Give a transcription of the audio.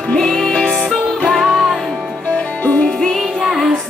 Mész tovább, úgy vigyázz.